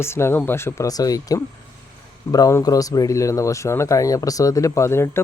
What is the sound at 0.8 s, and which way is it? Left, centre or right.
Speech, left.